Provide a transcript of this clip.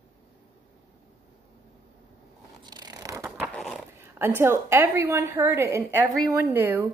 Until everyone heard it and everyone knew.